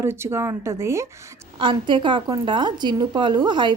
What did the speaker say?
రుచిగా ఉంటుంది. అంతేకాకుండా జున్ను పాలు హై.